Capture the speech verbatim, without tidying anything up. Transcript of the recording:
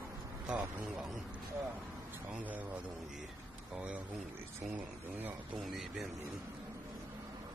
大风王，长台发动机，高压供给，中冷增压，动力变频。